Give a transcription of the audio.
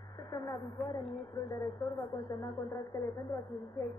Săptămâna viitoare, ministrul de resort va consemna contractele pentru achiziția.